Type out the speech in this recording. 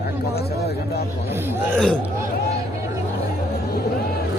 এক গাদা ছাড়া এখানটা আর।